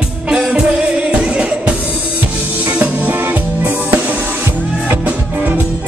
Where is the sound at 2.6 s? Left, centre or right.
Right.